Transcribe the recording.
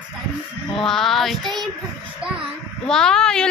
Wow. I stay in Pakistan. Wow, you